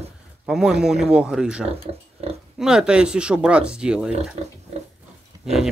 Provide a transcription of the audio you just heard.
По-моему, у него грыжа. Ну, это если что, брат сделает. Я не